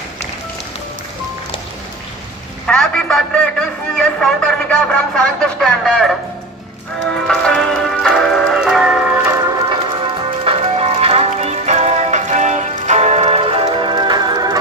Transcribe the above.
Happy birthday to CS Sauparnika from 7th standard.